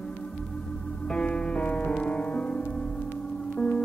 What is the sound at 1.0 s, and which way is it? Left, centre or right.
Music, left.